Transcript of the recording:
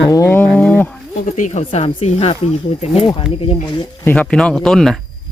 โอ้ ปกติเขา3 4 5 ปีพูดแต่แม่ป่านนี้ก็ยังบ่เนี่ย นี่ครับพี่น้องต้นนะ